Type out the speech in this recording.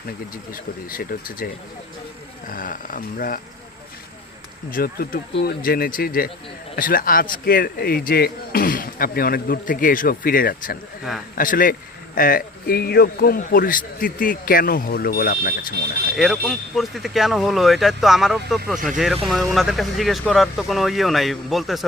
আপনাকে জিজ্ঞেস করি, সেটা হচ্ছে যে আমরা যতটুকু জেনেছি যে আসলে আজকের এই যে আপনি অনেক দূর থেকে এসে ফিরে যাচ্ছেন, হ্যাঁ। আসলে এইরকম পরিস্থিতি কেন হলো বলে আপনার কাছে মনে হয়? এরকম পরিস্থিতি কেন হলো এটা তো আমারও তো প্রশ্ন, যে এরকম ওনাদের কাছে জিজ্ঞেস করার তো কোনো ইয়েও নাই, বলতেছে।